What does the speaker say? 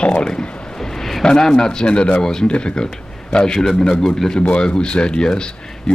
Appalling. And I'm not saying that I wasn't difficult. I should have been a good little boy who said yes.